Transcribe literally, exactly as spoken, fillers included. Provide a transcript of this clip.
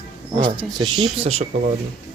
А, це чіпси шоколадні.